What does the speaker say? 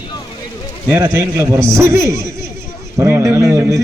நேரா செயின்குள்ள போற. சிபி. பரவாயில்ல, நல்ல ஒரு முயற்சி.